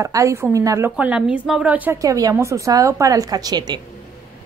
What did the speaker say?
A difuminarlo con la misma brocha que habíamos usado para el cachete.